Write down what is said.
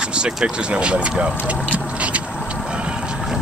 Some sick pictures and then we'll let him go.